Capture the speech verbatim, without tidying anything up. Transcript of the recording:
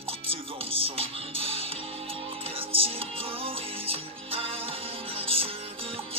뜨거운 숨. 끝이 보이지 않아. 출구.